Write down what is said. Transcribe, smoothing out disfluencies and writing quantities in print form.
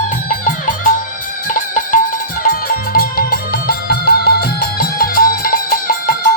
(no speech)